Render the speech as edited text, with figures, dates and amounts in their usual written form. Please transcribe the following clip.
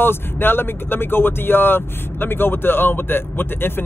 Now let me go with the infinite.